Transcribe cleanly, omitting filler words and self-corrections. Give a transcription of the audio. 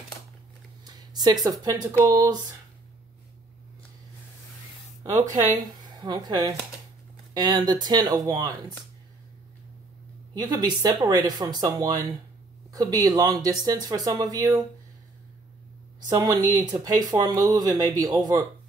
Six of Pentacles. Okay, okay. And the Ten of Wands. You could be separated from someone. Could be long distance for some of you. Someone needing to pay for a move. It may be over.